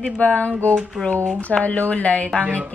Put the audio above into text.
Diba ang GoPro sa low light, pangit.